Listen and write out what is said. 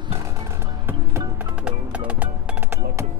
You look so lovely, like the